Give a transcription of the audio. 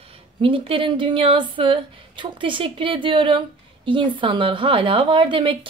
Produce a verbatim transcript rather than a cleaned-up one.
Miniklerin dünyası. Çok teşekkür ediyorum. İyi insanlar hala var demek ki.